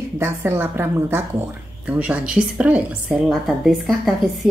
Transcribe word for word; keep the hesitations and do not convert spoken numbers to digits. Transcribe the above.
Dá celular pra Amanda agora. Então, já disse pra ela, celular tá descartável esse